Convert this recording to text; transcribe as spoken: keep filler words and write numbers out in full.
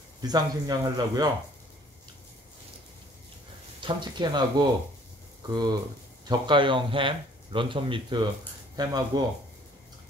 비상식량 하려고요. 참치캔하고 그 저가형 햄, luncheon meat 햄하고.